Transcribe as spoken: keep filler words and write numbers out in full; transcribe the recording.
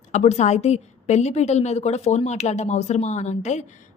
అప్పుడు సాహితీ పెళ్లి పీటల మీద కూడా ఫోన్ మాట్లాడడం అవసరమా అని అంటే.